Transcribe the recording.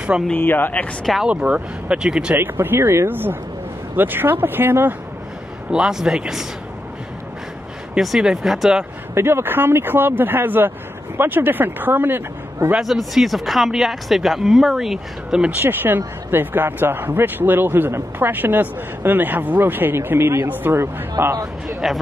From the Excalibur that you could take, but here is the Tropicana Las Vegas. You see they've got, they do have a comedy club that has a bunch of different permanent residencies of comedy acts. They've got Murray the Magician, they've got Rich Little, who's an impressionist, and then they have rotating comedians through every